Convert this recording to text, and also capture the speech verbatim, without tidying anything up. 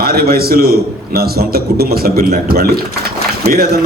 ఆర్య వైశ్యులు నా సొంత కుటుంబ సభ్యులు లాంటి వాళ్ళు. మీరు ఏదన్నా.